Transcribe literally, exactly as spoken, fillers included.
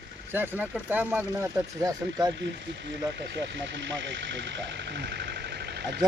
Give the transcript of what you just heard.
शासनाकडे काय मागणं आता? शासन काय देईल ती देईल. आता शासनाकडून मागायचं म्हणजे काय? आज.